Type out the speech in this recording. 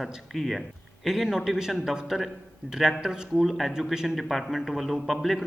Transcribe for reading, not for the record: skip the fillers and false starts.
سچ کی ہے۔ ایہہ نوٹیفکیشن دفتر director school education department ولوں پبلک۔